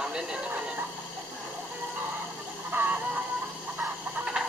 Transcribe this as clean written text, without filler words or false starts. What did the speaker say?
เล่นเน็ตได้ปะเนี่ย